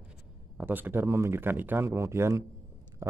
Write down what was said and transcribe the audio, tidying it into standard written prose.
Atau sekedar meminggirkan ikan kemudian.